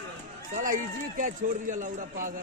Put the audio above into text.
साला इजी क्या छोड़ दिया लौड़ा पागल।